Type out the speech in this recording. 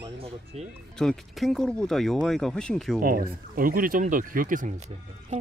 많이 먹었지? 저는 캥거루보다 요 아이가 훨씬 귀여워요. 얼굴이 좀 더 귀엽게 생겼어요.